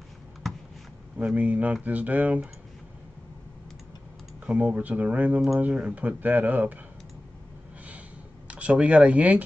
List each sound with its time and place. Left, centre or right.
0.4 s a sound: centre
1.1 s speech: centre
4.5 s speech: centre
8.5 s speech: centre